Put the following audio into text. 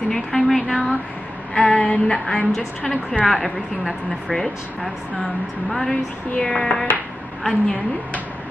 Dinner time right now, and I'm just trying to clear out everything that's in the fridge. I have some tomatoes here, onion.